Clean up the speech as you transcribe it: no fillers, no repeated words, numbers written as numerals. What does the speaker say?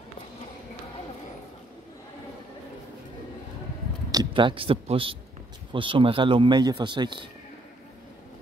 Κοιτάξτε πόσο μεγάλο μέγεθος έχει.